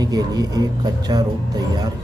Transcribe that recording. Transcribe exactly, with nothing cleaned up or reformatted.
के लिए एक कच्चा रूप तैयार।